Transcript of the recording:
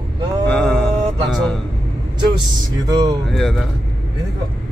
Langsung cus gitu. Iya toh. Ini kok.